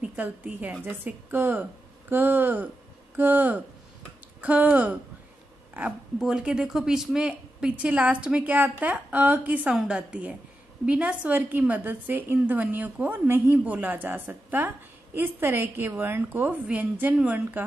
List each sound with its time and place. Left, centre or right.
0.0 s a woman's voice: centre
6.1 s a woman's voice: centre